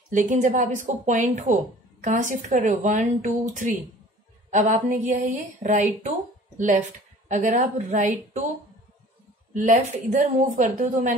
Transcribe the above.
लेकिन जब आप इसको पॉइंट को कहाँ शिफ्ट कर रहे हो, 1 2 3, अब आपने किया है ये right to left. अगर आप right to left इधर मूव करते हो तो मैंने